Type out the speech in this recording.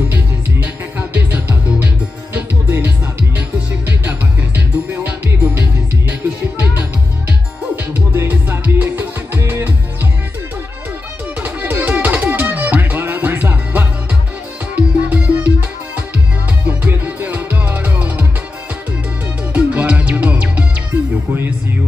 Me dizia que a cabeça tá doendo. No fundo ele sabia que o chifre tava crescendo. Meu amigo me dizia que o chifre tava. No fundo ele sabia que o chifre. Bora dançar, vai! João Pedro Teodoro. Bora de novo. Eu conheci o